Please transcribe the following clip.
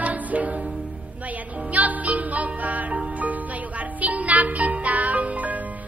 No haya niños sin hogar, no hay hogar sin Navidad.